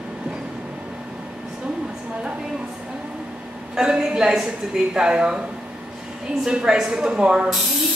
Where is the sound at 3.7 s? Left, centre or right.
Centre.